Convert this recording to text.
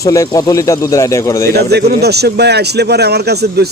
আসলে কত লিটার দুধের আইডিয়া করে দেয়? এটা যে কোনো দর্শক ভাই আসলে পারে আমার কাছে।